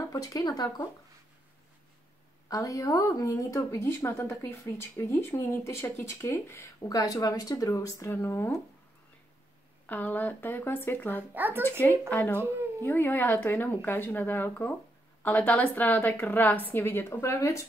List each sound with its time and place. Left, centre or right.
0.1 s speech: left
2.4 s a woman's voice: left
6.9 s speech: left
8.2 s a woman's voice: left
9.8 s a woman's voice: left
11.3 s speech: right
12.1 s a woman's voice: left